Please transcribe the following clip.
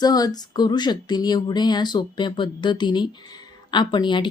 सहज करू शकतील एवढ्या या सोप्या पद्धतीने आपण या.